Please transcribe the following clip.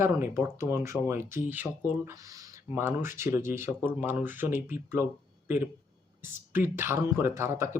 কারণে বর্তমান সময়ে যেই সকল মানুষ ছিল, যেই সকল মানুষজন এই বিপ্লবের স্পিরিট ধারণ করে, তারা তাকে।